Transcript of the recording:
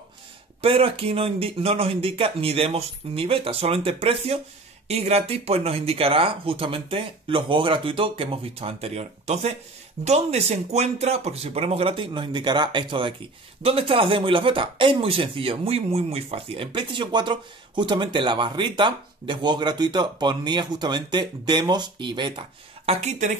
Pero aquí no nos indica ni demos ni beta, solamente precio y gratis, pues nos indicará justamente los juegos gratuitos que hemos visto anterior. Entonces, ¿dónde se encuentra? Porque si ponemos gratis nos indicará esto de aquí. ¿Dónde están las demos y las betas? Es muy sencillo, muy, muy, muy fácil. En PlayStation 4, justamente la barrita de juegos gratuitos ponía justamente demos y beta. Aquí tenéis